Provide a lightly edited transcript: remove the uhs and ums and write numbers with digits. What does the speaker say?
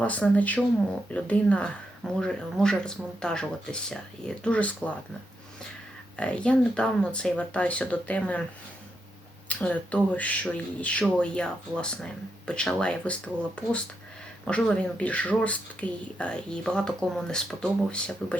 Власне, на чому людина може розвантажуватися, і дуже складно. Я недавно це і вертаюся до теми того, що я, власне, почала і виставила пост. Можливо, він більш жорсткий і багато кому не сподобався. Вибачте.